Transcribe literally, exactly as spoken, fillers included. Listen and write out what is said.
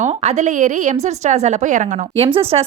அதுல ஏறி எம்சர் ஸ்ட்ராசால போய் இறங்கணும். எம்சர்.